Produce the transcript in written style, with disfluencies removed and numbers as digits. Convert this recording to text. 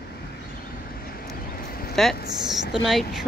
That's the nature.